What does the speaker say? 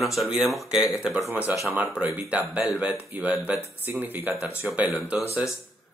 No nos olvidemos que este perfume se va a llamar Proibita Velvet y Velvet significa terciopelo. Entonces,